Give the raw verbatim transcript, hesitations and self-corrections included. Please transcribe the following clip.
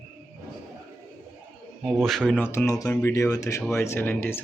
অবশ্যই নতুন নতুন ভিডিও পেতে সবাই চ্যানেলটি।